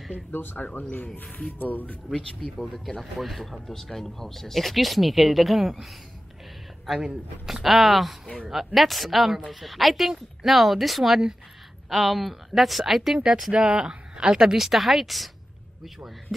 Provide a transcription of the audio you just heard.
I think those are only people, rich people that can afford to have those kind of houses. Excuse me, kay daghang I mean, or that's informal I think no, this one, that's I think that's the Alta Vista Heights. Which one?